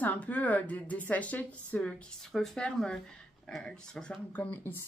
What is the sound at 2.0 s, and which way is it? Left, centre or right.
A woman's voice, centre.